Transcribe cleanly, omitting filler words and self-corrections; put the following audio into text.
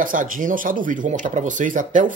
Assadinho, não sai do vídeo. Vou mostrar pra vocês até o